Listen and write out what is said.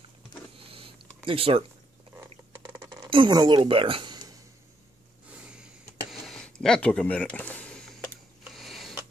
They start moving a little better. That took a minute.